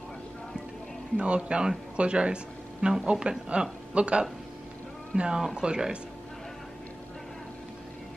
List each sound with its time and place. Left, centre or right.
1.1 s speech: right